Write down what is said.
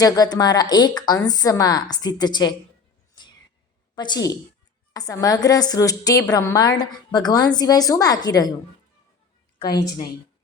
જગત મારા એક અંશમાં સ્થિત છે. પછી આ સમગ્ર સૃષ્ટિ, બ્રહ્માંડ ભગવાન સિવાય શું બાકી રહ્યું? કંઈ જ નહીં.